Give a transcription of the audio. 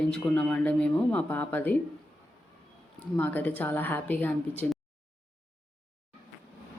చేయించుకున్నామండి మేము మా పాపది. మాకైతే చాలా హ్యాపీగా అనిపించింది.